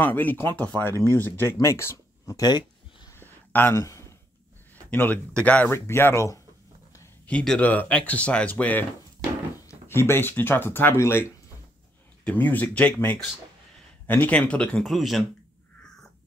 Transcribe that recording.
Can't really quantify the music Jake makes, okay? And, you know, the guy Rick Beato, he did a exercise where he basically tried to tabulate the music Jake makes, and he came to the conclusion